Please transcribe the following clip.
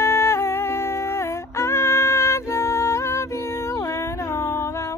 I love you and all I